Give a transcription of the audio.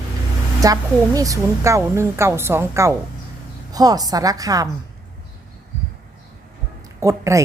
จับคู่มี 09 19 29 พ่อสารคาม กดไล